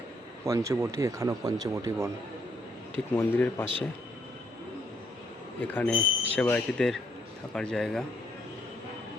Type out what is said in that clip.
পঞ্চবটী, এখানেও পঞ্চবটী বন, ঠিক মন্দিরের পাশে। এখানে সেবায়তীদের থাকার জায়গা।